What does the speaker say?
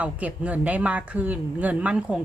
เก็บเงินได้มากขึ้น เงินมั่นคง